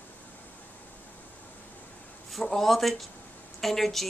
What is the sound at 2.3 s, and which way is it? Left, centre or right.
Speech, centre.